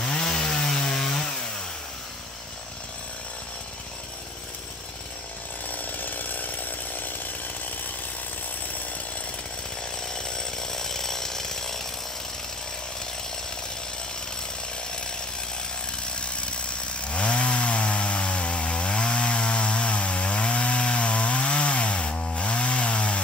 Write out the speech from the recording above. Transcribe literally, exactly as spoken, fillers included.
(no speech)